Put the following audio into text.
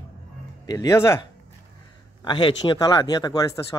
Beleza? A retinha tá lá dentro agora estacionada.